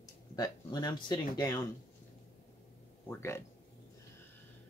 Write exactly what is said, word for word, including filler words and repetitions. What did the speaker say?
But when I'm sitting down, we're good.